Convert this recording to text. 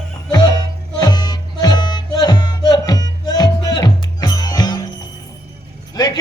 लेकिन।